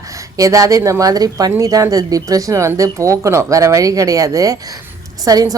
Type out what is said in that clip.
ஏதாவது இந்த மாதிரி பண்ணி தான் அந்த டிப்ரெஷனை வந்து போக்கணும், வேறு வழி கிடையாது. சரின்னு.